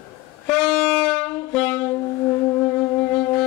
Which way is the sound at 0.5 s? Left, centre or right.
Centre.